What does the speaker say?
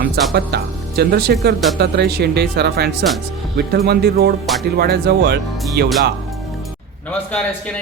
आमचा पत्ता: चंद्रशेखर दत्तात्रय शेंडे सराफ and sons, Vitthal मंदिर रोड, पाटीलवाड्याजवळ, येवला. नमस्कार, SK.